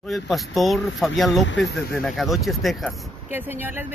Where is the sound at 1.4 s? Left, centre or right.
Left.